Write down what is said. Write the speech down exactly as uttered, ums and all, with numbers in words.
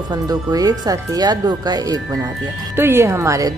फंदों को एक साथ लिया, दो का एक बना दिया। तो ये हमारे।